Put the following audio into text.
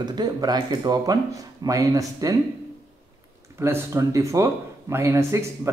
Bracket open, minus 10 plus 24 minus 6.